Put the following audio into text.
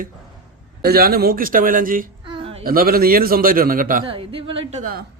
ഞാൻ മോക്ക് ഇഷ്ടം മൈലാഞ്ചി. എന്നാ പിന്നെ നീ സ്വന്തമായിട്ട് വേണം കേട്ടാ. ഇത് ഇവളിട്ടതാ.